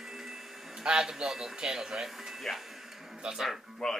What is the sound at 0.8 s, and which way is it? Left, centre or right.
Speech, centre.